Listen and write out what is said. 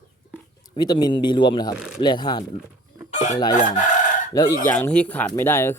วิตามิน B รวมนะครับแร่ธาตุ หลายๆอย่าง แล้วอีกอย่างที่ขาดไม่ได้ก็